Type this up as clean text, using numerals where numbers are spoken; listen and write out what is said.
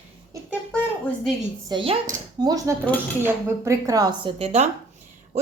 І тепер ось дивіться, як можна трошки якби прикрасити. Да?